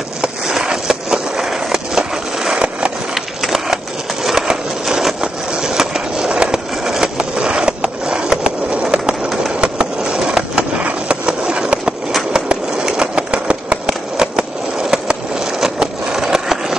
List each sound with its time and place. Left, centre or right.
0.2 s skateboard: centre
2.5 s skateboard: right
3.2 s a sound: centre
9.6 s train: centre
10.8 s skateboard: right
12.3 s a sound: centre